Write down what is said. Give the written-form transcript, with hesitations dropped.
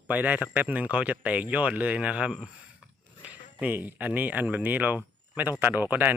ไปได้สักแป๊บหนึ่งเขาจะแตกยอดเลยนะครับ นี่อันนี้อันแบบนี้เราไม่ต้องตัดออกก็ได้